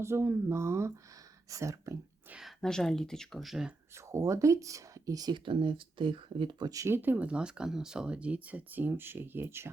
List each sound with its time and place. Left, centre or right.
0.0 s speech: right
2.4 s speech: centre
3.9 s speech: right
5.3 s speech: right
6.8 s speech: right